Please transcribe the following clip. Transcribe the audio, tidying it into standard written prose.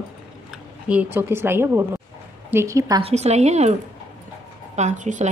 ये चौथी सिलाई है वो देखिए पांचवी सिलाई है और पांचवी सिलाई।